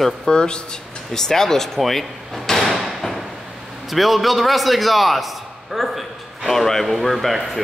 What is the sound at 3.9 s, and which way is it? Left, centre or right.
A man's voice, centre.